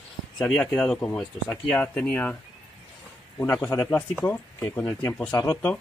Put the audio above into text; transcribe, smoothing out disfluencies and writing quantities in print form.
Se había quedado como estos. Aquí ya tenía una cosa de plástico que con el tiempo se ha roto.